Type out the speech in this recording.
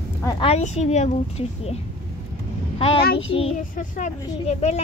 और आदिश्री भी अब उठ चुकी है। हाय आदिश्री। सब्सक्राइब कीजिए, बेल।